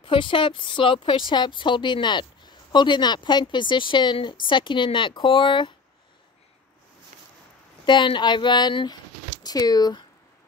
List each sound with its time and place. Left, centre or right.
0.0 s a woman's voice: left
7.8 s a woman's voice: left
9.4 s speech: left